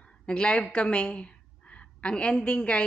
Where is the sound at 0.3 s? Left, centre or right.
Centre.